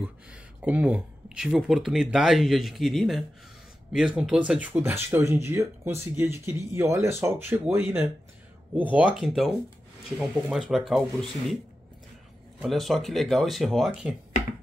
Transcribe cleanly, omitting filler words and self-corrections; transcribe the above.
Como tive a oportunidade de adquirir, né? Mesmo com toda essa dificuldade que está hoje em dia, consegui adquirir. E olha só o que chegou aí, né? O Rocky, então. Chegar um pouco mais para cá, o Bruce Lee. Olha só que legal esse Rocky.